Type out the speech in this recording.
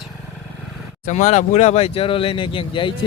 તમારા ભૂરાભાઈ ચરો લઈને ક્યાંક જાય છે.